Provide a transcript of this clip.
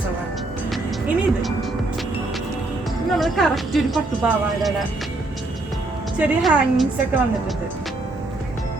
ഇനി ഇത് നമ്മൾ കറക്റ്റ് ഒരു പട്ടുപാവാടയുടെ ചെറിയ ഹാങ്ങിങ്സ് ഒക്കെ വന്നിട്ടുണ്ട്.